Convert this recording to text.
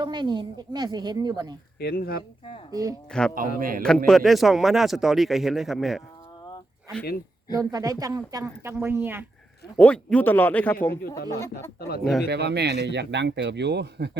ลงในนี่แม่สิเห็นอยู่บ่นี่ เห็นครับ ดี ครับ เอาแม่ คันเปิดได้ซองมาหน้าสตอรี่ก็เห็นเลยครับแม่ เห็น โดนไปได้จังจังจังบ่เฮีย โอ้ยอยู่ตลอดเลยครับผม อยู่ตลอดครับ ตลอดนะ ชีวิต แปลว่าแม่นี่อยากดังเติบอยู่